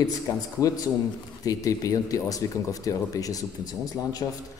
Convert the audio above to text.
Jetzt ganz kurz um TTIP und die Auswirkung auf die europäische Subventionslandschaft.